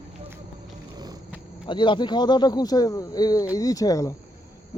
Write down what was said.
আজকে রাতের খাওয়া দাওয়াটা খুব রিচ হয়ে গেল।